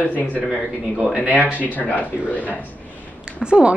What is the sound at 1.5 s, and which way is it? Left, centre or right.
Speech, left.